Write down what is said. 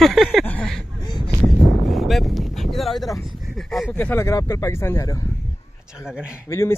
इधर आओ, इधर आओ। आपको कैसा लग रहा है आप कल पाकिस्तान जा रहे हो? अच्छा लग रहा है। Will you miss?